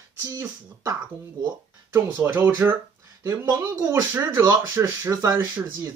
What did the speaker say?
基辅大公国。众所周知，这蒙古使者是13世纪。